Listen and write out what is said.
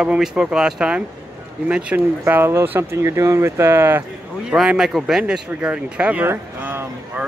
When we spoke last time, you mentioned about a little something you're doing with Brian Michael Bendis regarding cover. Yeah, our